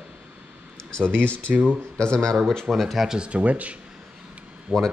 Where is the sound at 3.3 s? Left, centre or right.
Right.